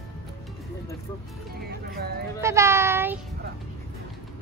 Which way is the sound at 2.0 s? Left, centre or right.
Right.